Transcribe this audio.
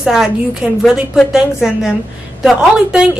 Side, you can really put things in them. The only thing